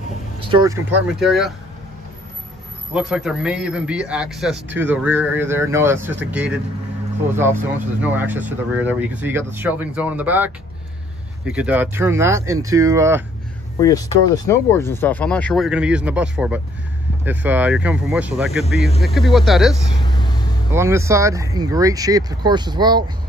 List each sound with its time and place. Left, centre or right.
0.5 s speech: centre
2.9 s a man's voice: centre
8.0 s a man's voice: centre
13.7 s a man's voice: centre
20.0 s vehicle: centre
20.7 s speech: centre